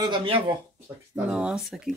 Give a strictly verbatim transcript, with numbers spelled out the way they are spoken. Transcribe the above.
Da minha avó. Essa cristaleira. Nossa, que